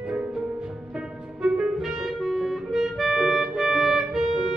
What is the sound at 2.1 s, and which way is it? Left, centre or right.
Music, centre.